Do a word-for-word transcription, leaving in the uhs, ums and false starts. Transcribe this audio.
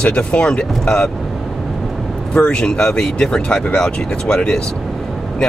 It's a deformed uh, version of a different type of algae. That's what it is. Now,